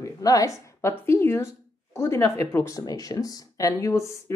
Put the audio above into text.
Nice, but we use good enough approximations, and you will